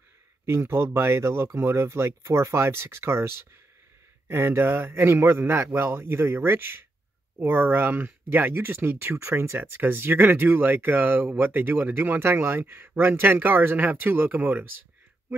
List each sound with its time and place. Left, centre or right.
0.5 s speech: right